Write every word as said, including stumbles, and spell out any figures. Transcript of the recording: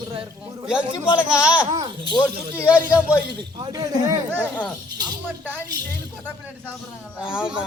LC போலங்க, ஒரு சுத்தி ஏறி தான் போய்க்குது. அடே. அம்மா டானி டெய்லி கொட்டா பின்னாடி சாப்பிடுறாங்கல்ல. ஆமா.